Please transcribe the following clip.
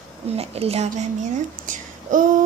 هذا همينة.